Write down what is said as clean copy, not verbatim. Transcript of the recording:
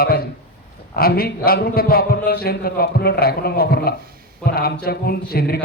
पाहिजे. आम्ही गांडूळ खत वापरलं, शेणखत वापरलं, ट्रायकोडर्मा वापरला, पण आमच्याकडून सेंद्रिय.